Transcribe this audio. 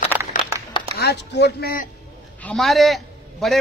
आज कोर्ट में हमारे बड़े।